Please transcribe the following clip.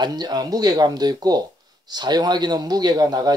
무게감도 있고 사용하기는 무게가 나가.